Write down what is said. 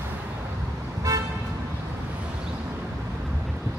(no speech)